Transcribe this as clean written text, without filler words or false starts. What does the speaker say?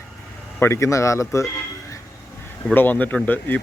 പഠിക്കുന്ന കാലത്ത് ഇവിടെ വന്നിട്ടുണ്ട്. ഈ